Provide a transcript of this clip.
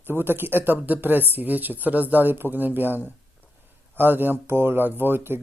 To był taki etap depresji, wiecie, coraz dalej pognębiany. Adrian Polak, Wojtek.